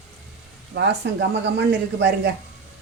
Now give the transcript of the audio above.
வாசம் கம கமன்னு இருக்குது பாருங்க.